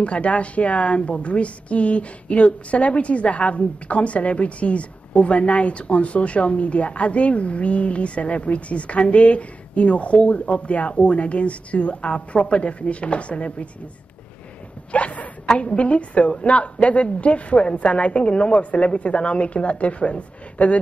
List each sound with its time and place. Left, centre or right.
0.0 s a woman's voice: left
14.9 s a sound: left
15.5 s a woman's voice: left